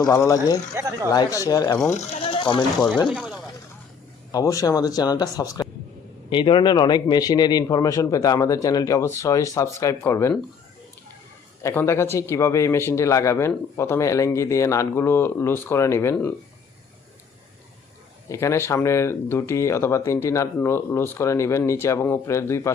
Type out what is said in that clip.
ভালো লাগে like, share এবং কমেন্ট করবেন। অবশ্যই আমাদের চ্যানেলটা সাবস্ক্রাইব। এই ধরনের অনেক মেশিনের ইনফরমেশন পেতে আমাদের চ্যানেলটি অবশ্যই সাবস্ক্রাইব করবেন। এখন দেখাচ্ছি কিভাবে এই মেশিনটি লাগাবেন। প্রথমে এলেঙ্গি দিয়ে নাটগুলো লুজ করে নেবেন। এখানে সামনের দুটি অথবা তিনটি নাট লুজ করে নেবেন, নিচে এবং উপরের দুই পাশে।